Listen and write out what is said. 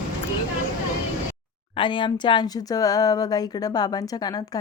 आणि आमच्या अंशूचं बघा इकडं बाबांच्या कानात.